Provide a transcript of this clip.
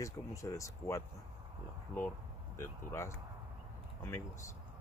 Es como se descuata la flor del durazno, amigos.